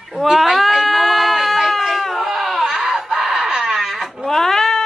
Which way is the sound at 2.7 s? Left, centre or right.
Centre.